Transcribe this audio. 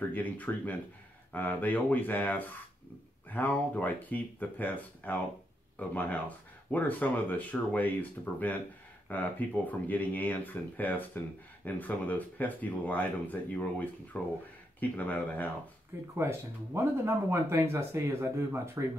Getting treatment, they always ask, how do I keep the pest out of my house? What are some of the sure ways to prevent people from getting ants and pests and some of those pesky little items that you always control, keeping them out of the house? Good question. One of the number one things I see as I do my treatment